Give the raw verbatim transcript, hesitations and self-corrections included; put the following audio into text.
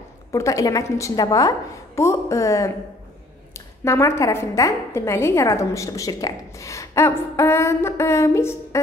Burada elə mətnin içində var. Bu e, Namar tərəfindən deməli yaradılmışdı bu şirkət. E, e, e, Miss.